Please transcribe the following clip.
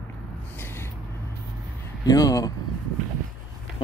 Joo.